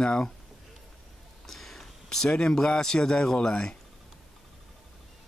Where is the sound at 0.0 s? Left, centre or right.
Centre.